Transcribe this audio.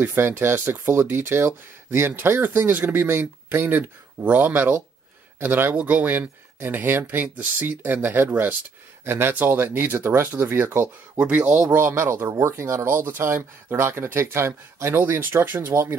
Fantastic, full of detail. The entire thing is going to be painted raw metal, and then I will go in and hand paint the seat and the headrest, and that's all that needs it. The rest of the vehicle would be all raw metal. They're working on it all the time. They're not going to take time. I know the instructions want me